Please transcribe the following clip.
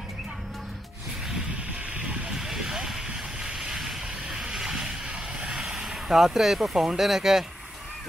രാത്രിയായപ്പോൾ ഫൗണ്ടൈനൊക്കെ.